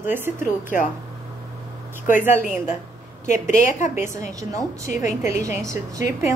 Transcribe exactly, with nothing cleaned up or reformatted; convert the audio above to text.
Esse truque, ó. Que coisa linda. Quebrei a cabeça, gente. Não tive a inteligência de pensar.